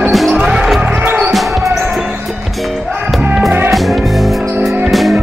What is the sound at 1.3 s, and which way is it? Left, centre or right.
Basketball bounce, centre.